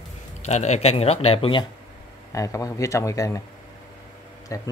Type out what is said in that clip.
Đây, cây rất đẹp luôn nha. Các bác phía trong cây này đẹp.